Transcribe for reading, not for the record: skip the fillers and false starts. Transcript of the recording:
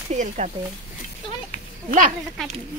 ᱪᱮᱫ ᱞᱮᱠᱟᱛᱮ? ला।